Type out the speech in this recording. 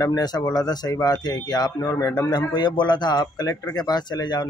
Madam ने ऐसा बोला था, सही बात है कि आपने और मैडम ने हमको ये बोला था आप कलेक्टर के पास चले जाओ।